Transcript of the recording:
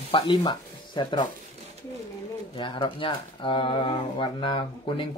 45 set rok. Ya, roknya warna kuning.